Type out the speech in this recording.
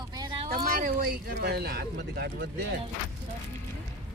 તમારે હોય ઈ કરવાનું. પણ એના હાથમાંથી કાઢવા જ દે.